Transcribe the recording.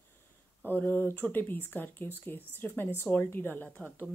और छोटे पीस करके उसके सिर्फ मैंने सॉल्ट ही डाला था। तो।